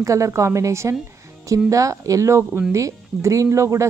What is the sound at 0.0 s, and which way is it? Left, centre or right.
Speech, right.